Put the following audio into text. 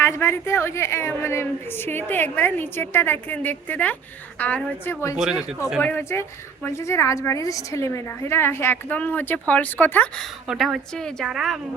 রাজবাড়িতে ওই যে মানে সিঁড়িতে একবারে নিচেরটা দেখতে দেয়, আর হচ্ছে বলছে ওপরে হচ্ছে বলছে যে রাজবাড়ির ছেলেমেয়েরা, এটা একদম হচ্ছে ফলস কথা। ওটা হচ্ছে যারা।